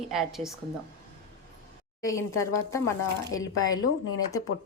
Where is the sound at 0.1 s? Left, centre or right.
Centre.